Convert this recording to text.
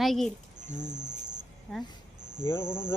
नाही गेली. हा? येळ.